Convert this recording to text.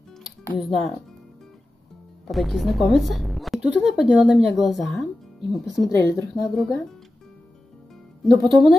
Не знаю, подойти знакомиться. И тут она подняла на меня глаза, и мы посмотрели друг на друга. Но потом она